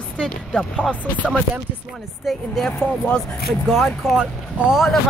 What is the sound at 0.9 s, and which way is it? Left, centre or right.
Speech, left.